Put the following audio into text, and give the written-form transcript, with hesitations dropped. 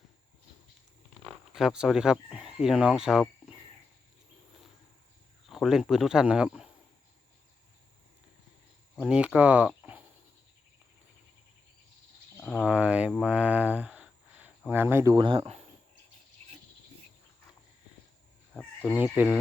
ครับสวัสดีครับพี่น้องๆชาว คนเล่นปืนทุกท่านนะครับ วันนี้ก็ มา เอางานมาให้ดูนะครับ ครับตัวนี้เป็น